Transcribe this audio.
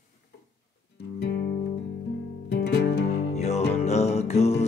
Your knuckles.